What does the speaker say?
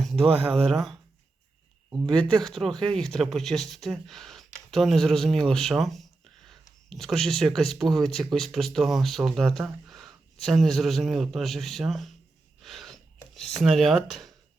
Два гелера. Убитих трохи, їх треба почистити. То не зрозуміло що. Скоріше всього, якась пуговиця якогось простого солдата. Це не зрозуміло теж все. Снаряд.